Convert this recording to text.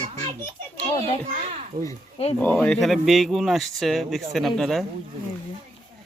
ও, এখানে বেগুন আসছে, দেখছেন আপনারা?